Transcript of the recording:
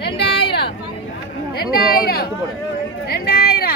2000 2000 2000.